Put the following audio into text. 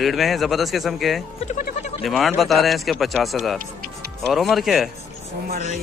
Breed में है, ज़बरदस्त किस्म के हैं। डिमांड बता रहे हैं इसके 50,000। और उम्र क्या है? उम्र।